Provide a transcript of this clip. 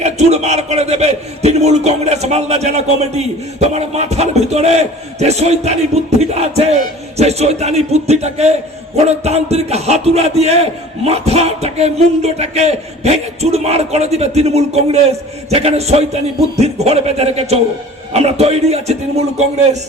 চুরমার করে দেবে তৃণমূল কংগ্রেস মালদা জেলা কমিটি। তোমার মাথার ভিতরে যে শয়তানি বুদ্ধিটা আছে, সেই শয়তানি বুদ্ধিটাকে গণতান্ত্রিক হাতুড়া দিয়ে মাথাটাকে, মুন্ডটাকে ভেঙে চুরমার করে দিবে তৃণমূল কংগ্রেস। যেখানে শয়তানি বুদ্ধির ঘর বেঁধে রেখেছ, আমরা তৈরি আছি তৃণমূল কংগ্রেস।